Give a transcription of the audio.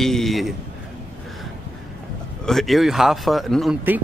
E eu e o Rafa, não tem.